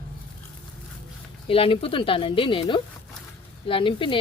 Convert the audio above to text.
ఇలా నింపుతుంటానండి నేను. ఇలా నింపి.